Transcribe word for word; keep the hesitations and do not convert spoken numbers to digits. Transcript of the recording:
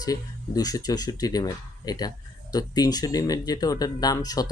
দুশো চৌষট্টি ডিমের এটা। তো তিনশো ডিমের যেটা, ওটার দাম শত।